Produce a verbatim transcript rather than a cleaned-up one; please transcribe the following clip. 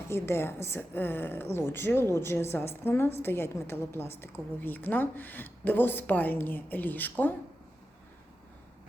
Іде з е, лоджією, лоджія засклена, стоять металопластикові вікна, двоспальні ліжко.